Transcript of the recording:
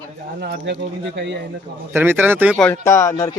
अर्ज करून जे काही आहे ना. तर मित्रांनो, तुम्ही पाहू शकता नरके.